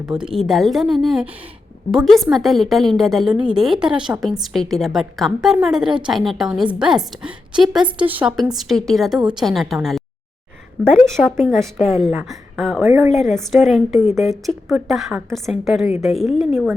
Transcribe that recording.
ಹೇಳ್ಬೋದು. ಇದಲ್ದೇ ಬುಗಿಸ್ ಮತ್ತು ಲಿಟಲ್ ಇಂಡಿಯಾದಲ್ಲೂ ಇದೇ ಥರ ಶಾಪಿಂಗ್ ಸ್ಟ್ರೀಟ್ ಇದೆ. ಬಟ್ ಕಂಪೇರ್ ಮಾಡಿದ್ರೆ China Town is best. Cheapest shopping street ಇರೋದು ಚೈನಾ ಟೌನಲ್ಲಿ. ಬರೀ ಶಾಪಿಂಗ್ ಅಷ್ಟೇ ಅಲ್ಲ, ಒಳ್ಳೊಳ್ಳೆ ರೆಸ್ಟೋರೆಂಟು ಇದೆ, ಚಿಕ್ಕ ಪುಟ್ಟ ಹಾಕರ್ ಸೆಂಟರು ಇದೆ. ಇಲ್ಲಿ ನೀವು.